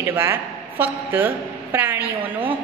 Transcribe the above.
ફક્ત પ્રાણીઓનો.